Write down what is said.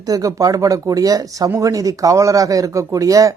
பாடுபடக்கூடிய சமூக நீதி காவலராக இருக்கக்கூடிய.